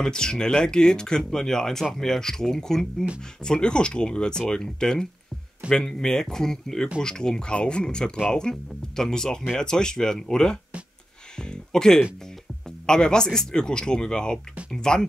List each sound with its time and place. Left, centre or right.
0.0 s speech: centre
11.7 s speech: centre